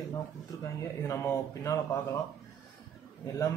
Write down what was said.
எல்லாம் கொடுத்துருக்காங்க. இது நம்ம பின்னால் பார்க்கலாம் எல்லாமே.